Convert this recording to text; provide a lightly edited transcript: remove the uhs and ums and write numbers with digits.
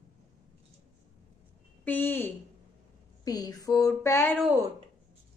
P. P for parrot.